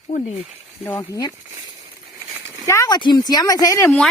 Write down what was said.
พูดดิ ดอกเห็ด จ้ากว่าถิ่มเสียมไว้ใส่เด้อหมวย